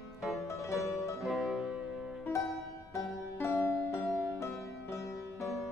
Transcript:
(no speech)